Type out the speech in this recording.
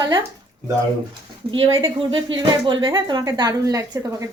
বলো। দারুণ। বিয়ে বাড়িতে ঘুরবে ফিরবে আর বলবে হ্যাঁ তোমাকে দারুণ লাগছে, তোমাকে।